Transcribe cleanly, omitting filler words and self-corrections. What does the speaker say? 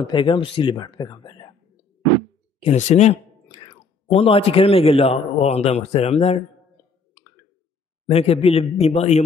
Peygamber sildi peygamberle. Kendisini. Onda ayet-i kerime geldi o anda muhteremler. Belki bir.